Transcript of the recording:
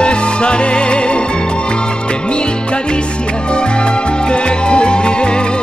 Besaré, de mil caricias te cubriré.